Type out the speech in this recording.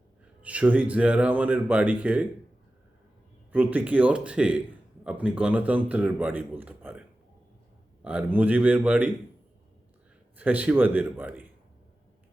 শহীদ জিয়া রহমানের বাড়িকে প্রতীকী অর্থে আপনি গণতন্ত্রের বাড়ি বলতে পারেন, আর মুজিবের বাড়ি ফ্যাসিবাদের বাড়ি।